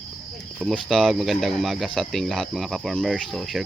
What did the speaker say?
Kumusta? Magandang umaga sa ating lahat, mga ka-farmers. So share